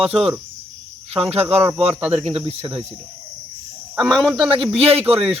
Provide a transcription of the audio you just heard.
বছর সংসার করার পর তাদের কিন্তু বিচ্ছেদ হয়েছিল। আর মামুন তো নাকি বিয়েই করেনি।